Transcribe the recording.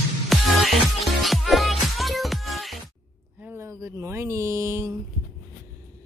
Hello, good morning.